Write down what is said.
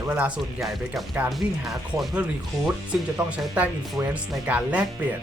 เวลาส่วนใหญ่ไปกับการวิ่งหาคนเพื่อ recruit ซึ่งจะต้องใช้แต้ม influence ในการแลกเปลี่ยน